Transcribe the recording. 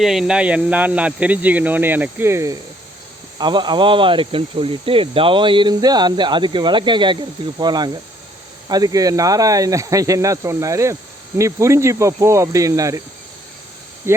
என்ன என்னான்னு நான் தெரிஞ்சுக்கணுன்னு எனக்கு அவாவா இருக்குன்னு சொல்லிட்டு தவம் இருந்து அதுக்கு விளக்கம் கேட்கறதுக்கு போனாங்க. அதுக்கு நாராயண என்ன சொன்னார், நீ புரிஞ்சிப்ப போ அப்படின்னாரு.